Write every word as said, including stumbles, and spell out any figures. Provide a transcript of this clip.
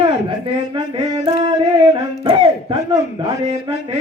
தன்னே நன்னே நானே நன்னே தன்னம் தானே நன்னே.